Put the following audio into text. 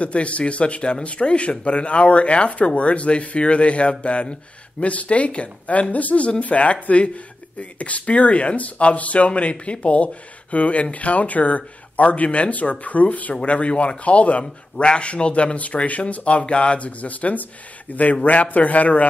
That they see such demonstration, but an hour afterwards they fear they have been mistaken. And this is, in fact, the experience of so many people who encounter arguments or proofs or whatever you want to call them, rational demonstrations of God's existence. They wrap their head around